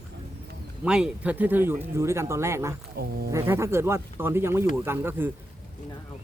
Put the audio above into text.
ไม่เธออยู่ด้วยกันตอนแรกนะ โอ้ แต่ถ้าเกิดว่าตอนที่ยังไม่อยู่กันก็คือ